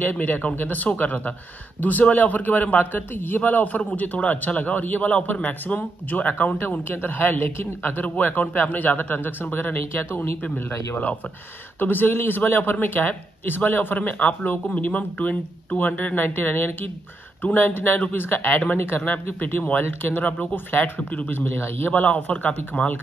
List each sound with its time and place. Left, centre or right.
0.0 s a man's voice: left
6.9 s a man's voice: left
10.5 s a man's voice: left
11.8 s speech: left
14.1 s a man's voice: left
19.8 s speech: left
22.0 s a man's voice: left